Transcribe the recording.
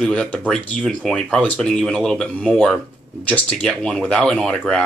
Was at the break-even point, probably spending even a little bit more just to get one without an autograph.